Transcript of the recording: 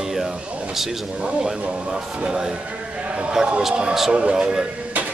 In the season we weren't playing well enough that and Pekka was playing so well that.